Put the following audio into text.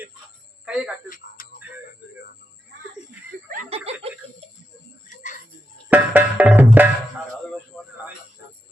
கையை காட்டு.